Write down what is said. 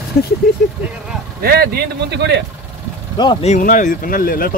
ஏ தீந்து முந்தி கொடி. நீங்க முன்னாடி இது பின்னாடி லேட்டா.